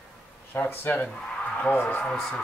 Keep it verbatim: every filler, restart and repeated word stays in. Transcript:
Shot seven, goal, unassisted.